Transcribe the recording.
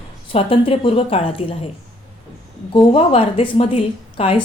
स्वातंत्र्यपूर्व काळातील आहे. गोवा बार्देसमधील काय.